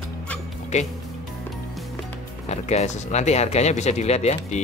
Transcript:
Oke. Nanti harganya bisa dilihat ya di